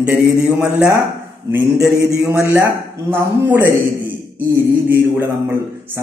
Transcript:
എന്റെ രീതിയുമല്ല, നിന്റെ രീതിയുമല്ല, നമ്മുടെ രീതി. ഈ രീതിയിലൂടെ നമ്മൾ.